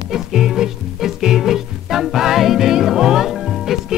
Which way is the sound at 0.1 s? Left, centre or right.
Centre.